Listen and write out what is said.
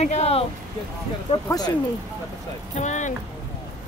Go. They're pushing me. Come on.